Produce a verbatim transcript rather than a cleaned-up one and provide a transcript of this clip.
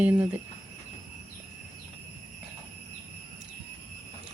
ചെയ്യുന്നത്.